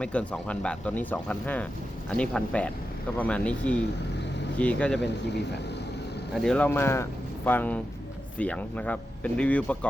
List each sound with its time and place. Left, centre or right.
0.0 s speech: centre
5.0 s speech: left
6.3 s speech: centre